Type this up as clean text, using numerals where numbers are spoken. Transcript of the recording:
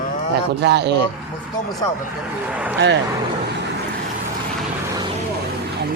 แต่คุณซ่าเออ มื้อต้มมื้อเช้าก็เสียงดี เออ อัน